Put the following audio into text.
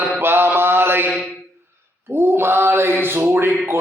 பாமாலை பூமாலை சூடிக்.